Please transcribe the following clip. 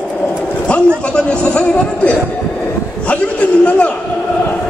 ファンの方に支えられて初めてみんなが。